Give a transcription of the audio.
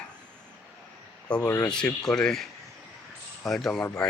কবর রিসিভ করে হয়তো আমার ভাই।